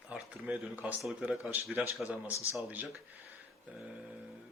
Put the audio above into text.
Arttırmaya dönük, hastalıklara karşı direnç kazanmasını sağlayacak.